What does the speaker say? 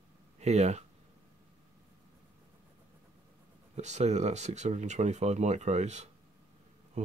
Here, let's say that that's 625 micros.